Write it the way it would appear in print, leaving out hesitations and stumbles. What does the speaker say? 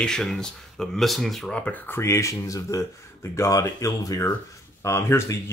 The misanthropic creations of the god Ilvir. Here's the